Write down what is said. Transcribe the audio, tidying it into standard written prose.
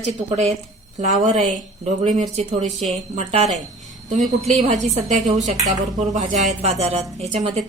तुकडे आहेत, फ्लावर आहे, ढोबळी मिरची थोडीशी आहे, मटार आहे. तुम्ही कुठलीही भाजी सध्या घेऊ शकता, भरपूर भाज्या आहेत बाजारात. याच्यामध्ये.